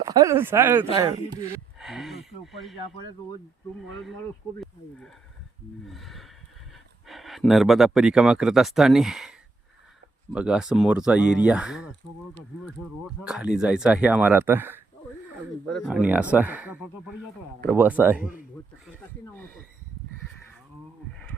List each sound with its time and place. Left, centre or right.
0.1 s speech: centre
4.6 s speech: centre
10.3 s speech: centre
18.2 s speech: left
18.9 s speech: centre